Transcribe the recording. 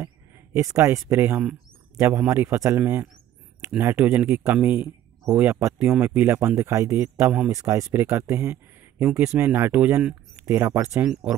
इसका स्प्रे हम जब हमारी फसल में नाइट्रोजन की कमी हो या पत्तियों में पीलापन दिखाई दे तब हम इसका स्प्रे करते हैं, क्योंकि इसमें नाइट्रोजन 13% और।